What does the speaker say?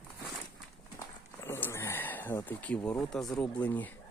Отакі ворота зроблені.